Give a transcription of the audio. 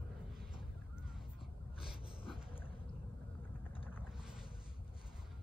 (no speech)